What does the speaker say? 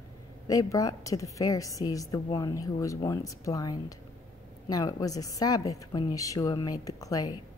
They brought to the Pharisees the one who was once blind. Now it was a Sabbath when Yeshua made the clay.